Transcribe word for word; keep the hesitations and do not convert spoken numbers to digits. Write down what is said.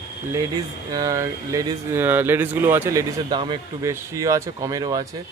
Ladies ladies লেডিসগুলো আছে, লেডিসের দাম একটু বেশিও আছে, কমেরও আছে।